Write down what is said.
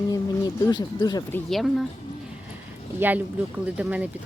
Мені дуже-дуже приємно. Я люблю, коли до мене підходять.